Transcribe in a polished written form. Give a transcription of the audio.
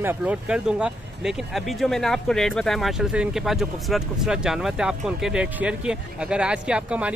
मैं अपलोड कर दूंगा। लेकिन अभी जो मैंने आपको रेट बताया माशाल्लाह से इनके पास जो खूबसूरत खूबसूरत जानवर थे आपको उनके रेट शेयर किए। अगर आज की आपको हमारी।